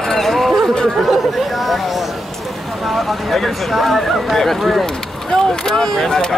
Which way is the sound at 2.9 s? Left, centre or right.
Centre.